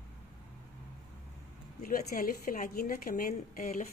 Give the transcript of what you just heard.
دلوقتي هلف العجينة كمان لفة.